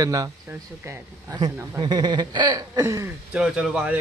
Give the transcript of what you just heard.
ना। सरसों का और सुना। चलो चलो बाहर।